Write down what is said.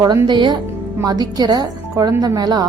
குழந்தைய மதிக்கிற, குழந்தை மேலே.